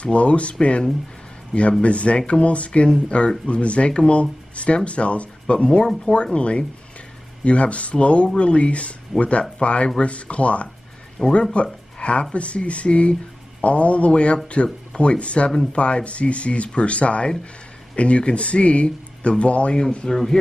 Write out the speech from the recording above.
Slow spin. You have mesenchymal skin or mesenchymal stem cells, but more importantly, you have slow release with that fibrous clot. And we're going to put half a cc all the way up to 0.75 cc's per side, and you can see the volume through here.